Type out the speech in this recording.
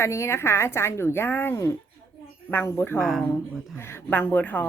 ตอนนี้นะคะ อาจารย์อยู่ย่าน บางบัวทอง บางบัวทอง บางบัวทอง